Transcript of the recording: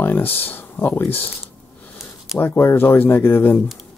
Minus, always. Black wire is always negative and